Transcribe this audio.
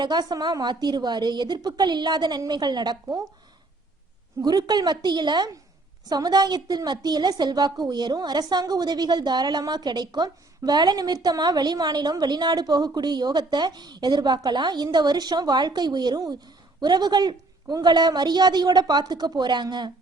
பிரகாசமா மாத்திருவாரு. எதிர்ப்புகள் இல்லாத நன்மைகள் நடக்கும். குருக்கள் மத்தியில, சமுதாயத்தின் மத்தியில செல்வாக்கு உயரும். அரசாங்க உதவிகள் தாராளமா கிடைக்கும். வேலை நிமித்தமா வெளி மாநிலம், வெளிநாடு போகக்கூடிய யோகத்தை எதிர்பார்க்கலாம். இந்த வருஷம் வாழ்க்கை உயரும். உறவுகள் உங்களை மரியாதையோட பார்த்துக்க போறாங்க.